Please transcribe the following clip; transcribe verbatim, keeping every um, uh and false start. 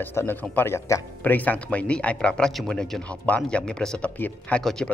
ស្ថិតនៅក្នុងបរិយាកាស។ ប្រេងសាំងថ្មីនេះអាចប្រើប្រាស់ជាមួយនឹងយន្តហោះបានយ៉ាងមានប្រសិទ្ធភាព ហើយក៏ជា